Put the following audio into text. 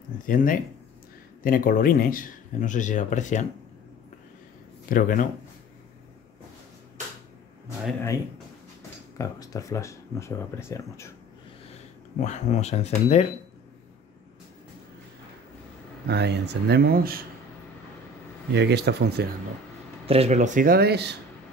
Enciende. Tiene colorines, que no sé si se aprecian. Creo que no. A ver, ahí. Claro, está el flash, no se va a apreciar mucho. Bueno, vamos a encender. Ahí encendemos. Y aquí está funcionando. Tres velocidades.